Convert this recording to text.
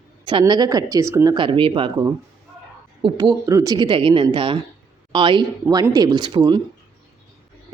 సన్నగా కట్ చేసుకున్న కరివేపాకు, ఉప్పు రుచికి తగినంత, oil 1 table spoon.